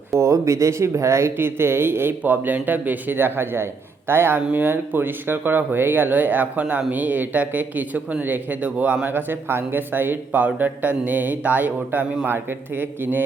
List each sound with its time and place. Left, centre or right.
0.1 s speech: right
1.4 s a man's voice: right
2.2 s a man's voice: right